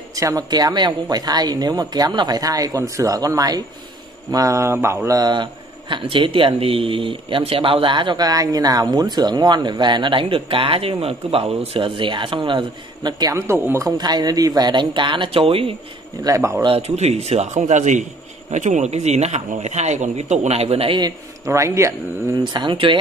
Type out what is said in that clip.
Xem nó kém em cũng phải thay, nếu mà kém là phải thay. Còn sửa con máy mà bảo là hạn chế tiền thì em sẽ báo giá cho các anh như nào, muốn sửa ngon để về nó đánh được cá chứ, mà cứ bảo sửa rẻ xong là nó kém tụ mà không thay, nó đi về đánh cá nó chối, lại bảo là chú Thủy sửa không ra gì. Nói chung là cái gì nó hỏng là phải thay. Còn cái tụ này vừa nãy nó đánh điện sáng chóe.